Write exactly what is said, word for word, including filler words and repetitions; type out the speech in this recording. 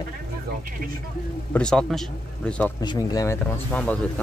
Bir yuz oltmish, bir yuz oltmish ming kilometr masofani bosib o'tgan.